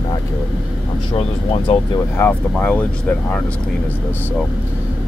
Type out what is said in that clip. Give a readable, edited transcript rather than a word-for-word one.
Immaculate. I'm sure there's ones out there with half the mileage that aren't as clean as this. So.